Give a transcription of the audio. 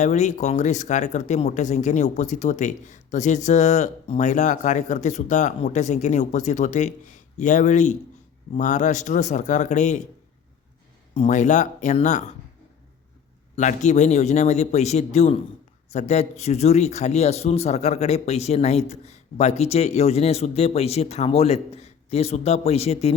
यावेळी काँग्रेस कार्यकर्ते मोठ्या संख्येने उपस्थित होते. तसेच महिला कार्यकर्तेसुद्धा मोठ्या संख्येने उपस्थित होते. यावेळी महाराष्ट्र सरकारकडे महिला यांना लाडकी बहीण योजनेमध्ये पैसे देऊन सध्या तिजोरी खाली असून सरकारकडे पैसे नाहीत. बाकीचे योजनेसुद्धा पैसे थांबवलेत, ते सुद्धा पैसे त्यांनी.